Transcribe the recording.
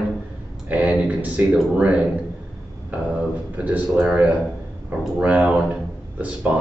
And you can see the ring of pedicellaria around the spine.